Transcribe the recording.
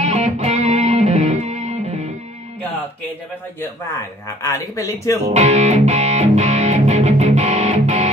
ก็ gain จะไม่ค่อยเยอะมากนะครับนี่ก็เป็น rhythm.